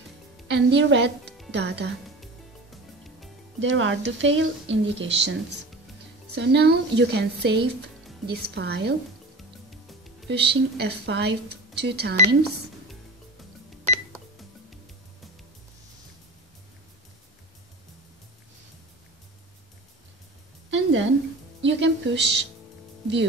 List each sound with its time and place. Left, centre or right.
0.5 s speech: right
3.6 s speech: right
9.7 s music: centre
10.2 s speech: right
20.7 s a sound: right
21.6 s music: right